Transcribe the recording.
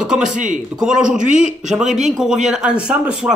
Comme c'est. Donc voilà, aujourd'hui, j'aimerais bien qu'on revienne ensemble sur la